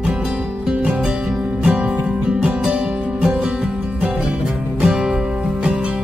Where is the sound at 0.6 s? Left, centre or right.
Right.